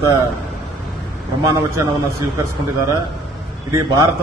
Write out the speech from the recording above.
ಪ್ರಮಾಣ ವಚನವನ್ನು ಸ್ವೀಕರಿಸಿಕೊಂಡಿದ್ದಾರೆ. ಇಡೀ ಭಾರತ.